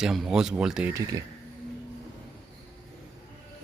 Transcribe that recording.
हम होज बोलते हैं, ठीक है।